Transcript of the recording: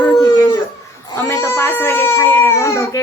જરૂરથી કહેજો. અમે તો 5 વાગે ખાઈએ અને રોંઢો.